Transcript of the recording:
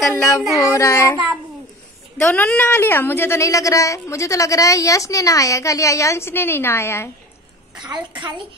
Love हो रहा है। दोनों ने नहा लिया? मुझे तो नहीं लग रहा है, मुझे तो लग रहा है यश ने नहाया, खाली अयांश ने नहीं नहाया है। खाली।